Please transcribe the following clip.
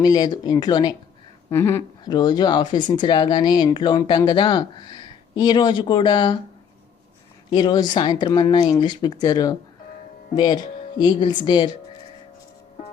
లేదు, ఇంట్లోనే. రోజు ఆఫీస్ నుంచి రాగానే ఇంట్లో ఉంటాం కదా. ఈరోజు కూడా, ఈరోజు సాయంత్రం అన్నా English picture Where Eagles Dare.